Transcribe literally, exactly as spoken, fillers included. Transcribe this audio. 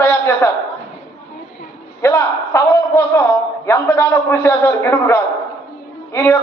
తయారు చేశారు. ఇలా సవరల కోసం ఎంతగానో కృషి చేశారు గిడుగు గారు. ఈయన.